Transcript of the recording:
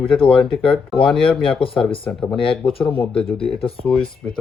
Limited warranty card, 1 year Miyako service center, মানে 1 বছরের মধ্যে যদি এটা সুইচ ভিতরে।